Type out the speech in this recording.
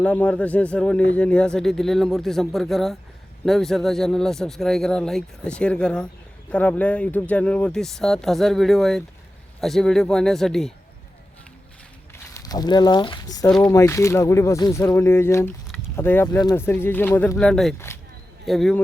मार्गदर्शन, सर्व नियोजन ह्यासाठी दिलेल्या नंबरवरती संपर्क करा. न विसरता चॅनलला सबस्क्राईब करा, लाईक करा, शेअर करा, कारण आपल्या यूट्यूब चॅनलवरती 7000 व्हिडिओ आहेत. असे व्हिडिओ पाहण्यासाठी आपल्याला सर्व माहिती, लागवडीपासून सर्व नियोजन. आता हे आपल्या नर्सरीचे जे मदर प्लांट आहेत या व्ह्यू.